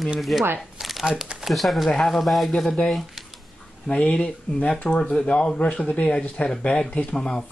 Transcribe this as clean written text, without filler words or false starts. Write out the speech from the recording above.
What? I decided to have a bag the other day, and I ate it, and afterwards, all the rest of the day, I just had a bad taste in my mouth.